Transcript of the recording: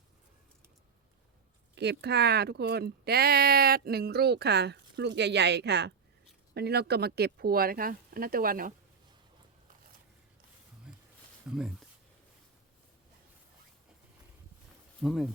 เก็บค่ะทุกคนแดดหนึ่งลูกค่ะ ลูกใหญ่ ๆ ค่ะ วันนี้เราก็มาเก็บพัวนะคะ Another one เหรอ Moment. Moment.